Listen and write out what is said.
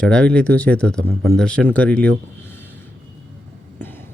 ચડાવી લીધું છે, તો તમે પણ દર્શન કરી લ્યો.